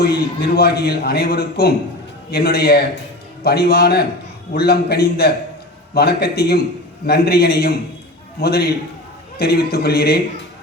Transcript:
கோயில் நிர்வாகிகள் அனைவருக்கும் என்னுடைய பணிவான உள்ளம் கனிந்த வணக்கத்தையும் நன்றியினையும் முதலில் தெரிவித்துக் கொள்கிறேன்.